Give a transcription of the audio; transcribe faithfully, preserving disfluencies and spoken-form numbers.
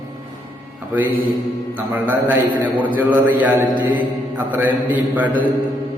അപ്പൊ ഈ നമ്മളുടെ ലൈഫിനെ കുറിച്ചുള്ള റിയാലിറ്റി അത്രയും ഡീപ്പായിട്ട്.